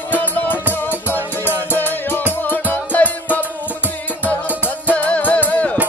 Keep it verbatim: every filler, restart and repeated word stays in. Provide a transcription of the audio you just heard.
लाड़ियां पाइयां ने आवण लई महबूब दी नज़र थल्ले।